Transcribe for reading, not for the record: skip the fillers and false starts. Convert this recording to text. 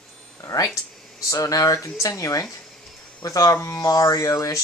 Alright, so now we're continuing with our Mario-ish.